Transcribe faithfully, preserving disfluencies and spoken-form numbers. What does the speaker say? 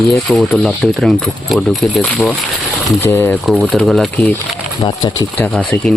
গিয়ে কবুতর লফটের ভিতরে আমি ঢুকবো, ঢুকে দেখবো যে কবুতরগুলো কি বাচ্চা ঠিকঠাক আছে কি।